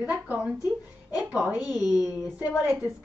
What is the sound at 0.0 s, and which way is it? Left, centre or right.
Speech, right.